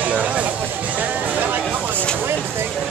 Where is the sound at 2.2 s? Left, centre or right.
Right.